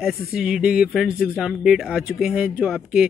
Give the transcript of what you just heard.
SSC GD की friends exam date आ चुके हैं, जो आपके।